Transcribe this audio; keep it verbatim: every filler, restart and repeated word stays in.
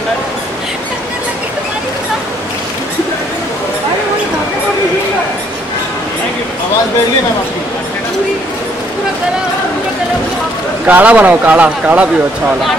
आवाज बैठ गई मैम आपकी। काढ़ा बनाओ, काढ़ा काढ़ा पियो अच्छा वाला।